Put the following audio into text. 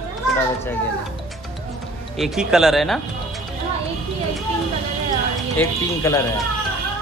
छोटा बच्चा के लिए। एक ही कलर है ना? हाँ, एक ही, एक पिंक कलर है और एक पिंक कलर है।